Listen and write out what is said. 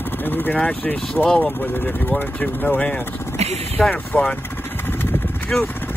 And you can actually slalom with it if you wanted to, no hands, which is kind of fun. Goof.